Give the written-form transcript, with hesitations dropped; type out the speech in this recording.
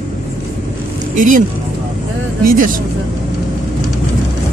Ирин, видишь?